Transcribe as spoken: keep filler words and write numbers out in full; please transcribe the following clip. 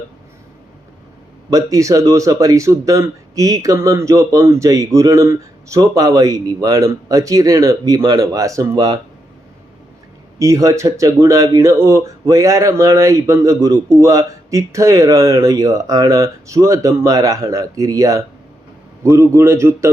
બત્તીસ દોષ પરિશુદ્ધમ કી કમ્મમ જો પૌંજઈ ગુરણમ સોપાવઈ નિવાણમ અચિરેણ વિમાન વાસમ વા. ઇહ છચ્ચ ગુણા વિણઓ વયાર માણાઈ ભંગ ગુરુ પુવા તિથયરણય આણા સ્વધમ્મા રાહણા કિરિયા. ગુરુ ગુણ જુત્તમ.